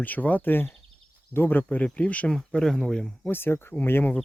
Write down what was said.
Мульчувати добре перепрівшим перегноєм, ось як у моєму випадку.